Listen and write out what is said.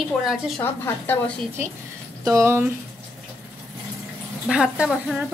পড়ে আছে সব, ভাতটা বসিয়েছি। তো ভাতটা বসানোর